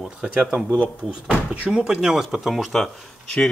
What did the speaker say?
Вот, хотя там было пусто. Почему поднялось? Потому что через